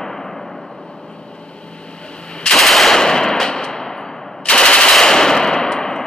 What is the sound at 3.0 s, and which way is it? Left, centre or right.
Machine gun, centre.